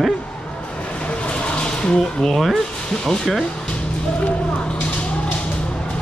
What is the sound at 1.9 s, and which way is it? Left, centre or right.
Speech, centre.